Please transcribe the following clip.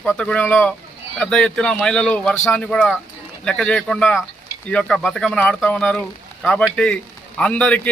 కొత్తగూడెంలో పెద్ద ఎత్తున మహిళలు వర్షాన్ని కూడా లెక్క చేయకుండా ఈ యొక్క బతుకమ్మను ఆడుతూ ఉన్నారు. కాబట్టి అందరికీ.